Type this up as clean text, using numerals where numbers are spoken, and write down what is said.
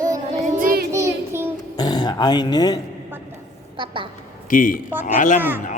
আইনে পাতা। কি? আলামুন।